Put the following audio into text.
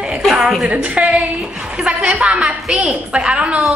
And called it a day because I couldn't find my Thinx. Like, I don't know.